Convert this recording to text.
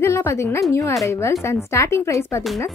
இதெல்லாம் பார்த்தீங்கன்னா new arrivals and starting price பார்த்தீங்கன்னா.